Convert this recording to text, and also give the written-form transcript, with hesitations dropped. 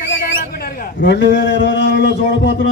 2024లో చూడబోతున్నారు.